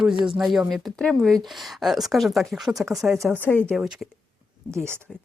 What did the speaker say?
Друзі, знайомі підтримують. Скажімо так, якщо це касається цієї дівчинки, дійствуйте.